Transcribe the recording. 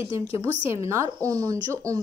Edim ki, bu seminar 10-cu,